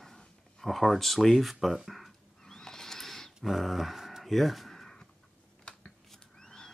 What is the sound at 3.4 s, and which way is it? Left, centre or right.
Speech, centre.